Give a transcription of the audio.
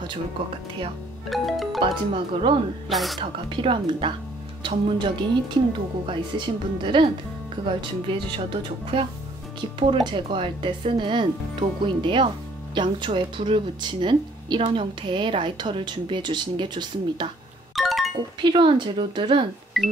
더 좋을 것 같아요. 마지막으론 라이터가 필요합니다. 전문적인 히팅 도구가 있으신 분들은 그걸 준비해 주셔도 좋고요. 기포를 제거할 때 쓰는 도구인데요. 양초에 불을 붙이는 이런 형태의 라이터를 준비해 주시는 게 좋습니다. 꼭 필요한 재료들은.